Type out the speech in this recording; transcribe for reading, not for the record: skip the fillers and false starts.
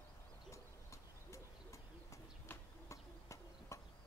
(no speech)